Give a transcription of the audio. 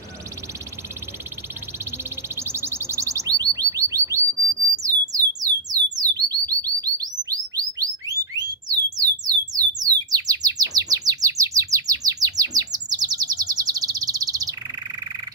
(no speech)